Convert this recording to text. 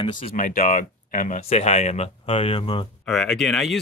And this is my dog, Emma. Say hi, Emma. Hi, Emma. All right, again, I use